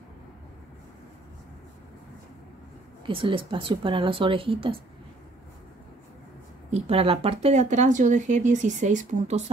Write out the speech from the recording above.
Que es el espacio para las orejitas. Y para la parte de atrás yo dejé 16 puntos.